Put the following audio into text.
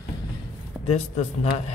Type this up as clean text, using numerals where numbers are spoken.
This does not